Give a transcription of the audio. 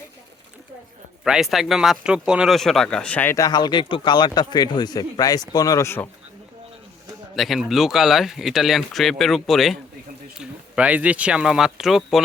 Price থাকবে মাত্র 1500 টাকা। শাড়িটা হালকা একটু কালারটা ফেড হয়েছে, প্রাইস 1500। দেখেন ব্লু কালার ইটালিয়ান ক্রেপের উপরে, প্রাইস দিচ্ছি আমরা মাত্র।